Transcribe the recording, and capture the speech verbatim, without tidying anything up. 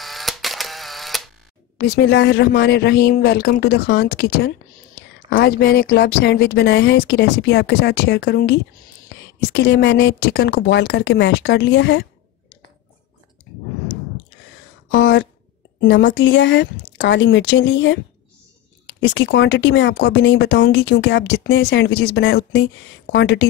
बिस्मिल्लाहिर्रहमानिर्रहीम। Welcome to the Khan's kitchen. आज मैंने क्लब सैंडविच बनाए हैं, इसकी रेसिपी आपके साथ शेयर करूंगी। इसके लिए मैंने चिकन को बॉईल करके मैश कर लिया है और नमक लिया है, काली मिर्चें ली हैं। इसकी क्वांटिटी मैं आपको अभी नहीं बताऊंगी क्योंकि आप जितने सैंडविचेस बनाएं उतनी क्वांटिटी।